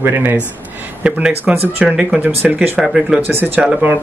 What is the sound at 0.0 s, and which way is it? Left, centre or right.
Speech, right.